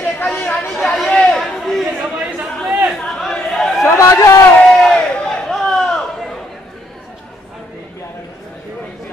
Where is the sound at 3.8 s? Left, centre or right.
Left.